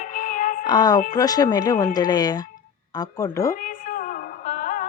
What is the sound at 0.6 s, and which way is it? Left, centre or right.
A woman's voice, centre.